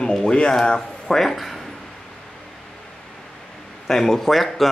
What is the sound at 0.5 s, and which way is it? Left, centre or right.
Speech, centre.